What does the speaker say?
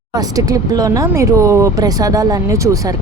First క్లిప్లోన మీరు ప్రసాదాలన్నీ చూసారు.